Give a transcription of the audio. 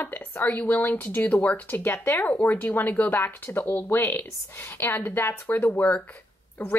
This? Are you willing to do the work to get there, or do you want to go back to the old ways? And that's where the work